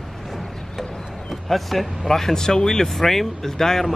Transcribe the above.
هسه راح نسوي ال frame الداير.